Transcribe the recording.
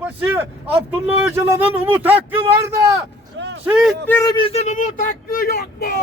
Başı Abdullah Öcalan'ın umut hakkı var da şehitlerimizin umut hakkı yok mu?